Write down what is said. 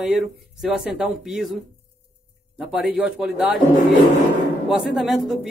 Banheiro, você vai assentar um piso na parede de ótima qualidade, porque o assentamento do piso.